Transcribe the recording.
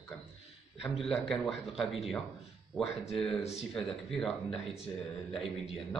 الحمد لله كان واحد القابلية، واحد الاستفادة كبيرة من ناحية اللاعبين ديالنا.